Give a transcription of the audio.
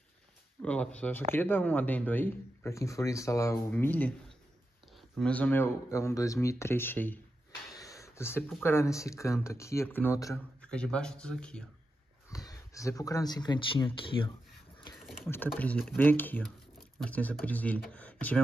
Olá pessoal, eu só queria dar um adendo aí, pra quem for instalar o Mille. Pelo menos o meu é um 2003 cheio. Se você procurar nesse canto aqui, é porque no outro fica debaixo disso aqui, ó. Se você procurar nesse cantinho aqui, ó. Onde tá a presilha? Bem aqui, ó. Onde tem essa presilha. E tiver